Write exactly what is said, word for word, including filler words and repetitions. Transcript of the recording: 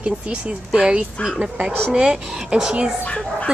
You can see she's very sweet and affectionate, and she's